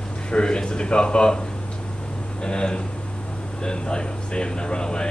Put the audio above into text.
Through into the car park, and then I see him and I run away.